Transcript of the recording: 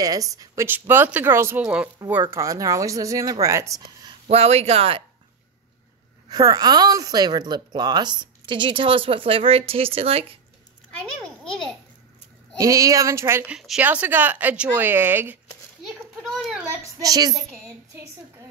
This, which both the girls will work on. They're always losing their barrettes. Well, we got her own flavored lip gloss. Did you tell us what flavor it tasted like? I didn't even eat it. You haven't tried it? She also got a joy egg. You can put it on your lips, then lick it. It tastes so good.